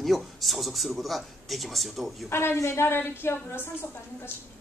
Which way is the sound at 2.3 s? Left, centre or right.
Left.